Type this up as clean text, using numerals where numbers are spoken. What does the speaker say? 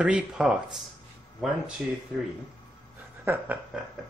Three parts. 1, 2, 3.